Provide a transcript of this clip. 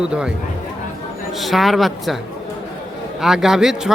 দুধ হয়। ষাঁড় বাচ্চা আর গাভীর।